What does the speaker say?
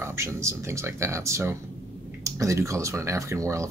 Options and things like that. So, and they do call this one an African war elephant.